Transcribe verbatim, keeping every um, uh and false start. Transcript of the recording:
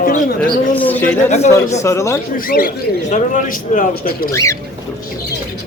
Evet. Şeyler sar- sarılar. Sarılar üç lira abi takımı.